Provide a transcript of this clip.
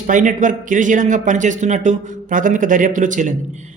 Spy network క్రియాశీలంగా పనిచేస్తున్నట్టు ప్రాథమిక దర్యాప్తులో తేలింది.